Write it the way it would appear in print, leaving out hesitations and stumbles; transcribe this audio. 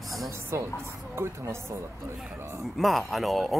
楽しそう、すっごい楽しそうだったから。まあ、